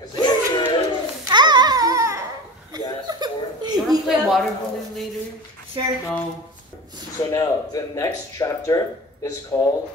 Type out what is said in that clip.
You wanna play water balloon later? Sure. No. So now the next chapter is called.